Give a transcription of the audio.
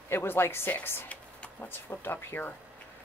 It was like 6. What's flipped up here?